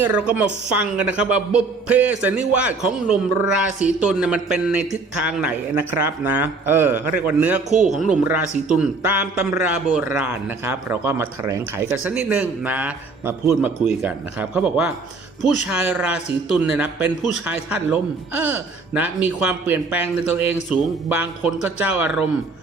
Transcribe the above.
เราก็มาฟังกันนะครับว่าบุพเพสันนิวาสของหนุ่มราศีตุลเนี่ยมันเป็นในทิศทางไหนนะครับนะเขาเรียกว่าเนื้อคู่ของหนุ่มราศีตุลตามตำราโบราณนะครับ เราก็มาแถลงไขกันสักนิดนึงนะมาพูดมาคุยกันนะครับเขาบอกว่าผู้ชายราศีตุลเนี่ยนะเป็นผู้ชายธาตุลม นะมีความเปลี่ยนแปลงในตัวเองสูง บางคนก็เจ้าอารมณ์